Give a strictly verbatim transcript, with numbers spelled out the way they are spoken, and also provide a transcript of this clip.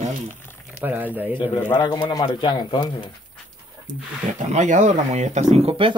Para Aldair. Se prepara como una maruchan entonces. Está no hallado, Ramón, ya está cinco pesos.